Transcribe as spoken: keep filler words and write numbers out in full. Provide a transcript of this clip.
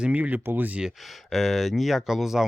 Зимівлі по лозі. Е, ніяка лоза.